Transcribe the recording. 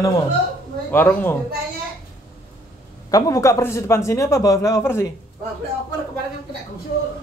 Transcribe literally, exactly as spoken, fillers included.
Warungmu? Kamu buka persis di depan sini apa bawah flyover sih? Bawah flyover kemarin kan kena gusur.